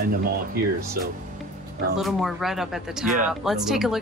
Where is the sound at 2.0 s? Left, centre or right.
Centre.